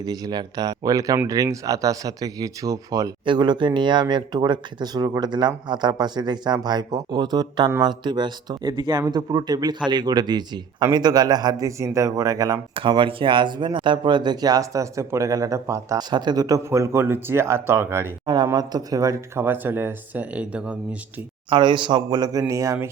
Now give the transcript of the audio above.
দিয়েছিল একটা welcome drinks আর তার সাথে কিছু ফল। এগুলোকে নিয়ে আমি একটু করে খেতে শুরু করে দিলাম। আর তার পাশে দেখছি আমার ভাইপো, ও তো টান মারতে ব্যস্ত। এদিকে আমি তো পুরো টেবিল খালি করে দিয়েছি। আমি তো গালে হাত দিয়ে চিন্তায় পড়ে গেলাম, খাবার কি আসবে না। তারপরে দেখি আস্তে আস্তে পড়ে গেল একটা পাতা, সাথে দুটো ফুলকো লুচি আর তরকারি। আর আমার তো ফেভারিট খাবার চলে এসেছে, এই দেখো মিষ্টি। আর ওই সবগুলোকে নিয়ে আমি।